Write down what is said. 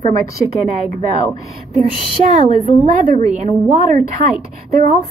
From a chicken egg, though. Their shell is leathery and watertight. They're all